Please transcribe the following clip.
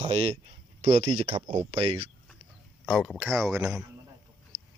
ไถเพื่อที่จะขับออกไป เอากับข้าวกันนะครับ